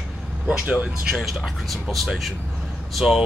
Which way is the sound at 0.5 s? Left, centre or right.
Right.